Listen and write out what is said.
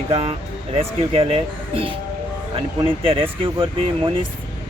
तांकां रेस्क्यू केले आनी पूण ते रेस्क्यू करपी मनीस.